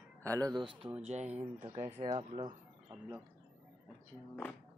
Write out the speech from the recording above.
Hello दोस्तों, जय हिंद। तो कैसे आप लोग? आप लोग अच्छे होंगे।